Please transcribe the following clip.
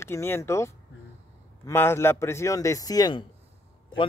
500 más la presión de 100.